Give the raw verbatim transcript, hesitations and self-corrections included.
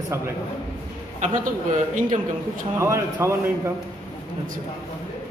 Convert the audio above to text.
Supply করা। আপনার তো ইনকাম কেমন? খুব সামান্য। আমার সামান্য ইনকাম। আচ্ছা।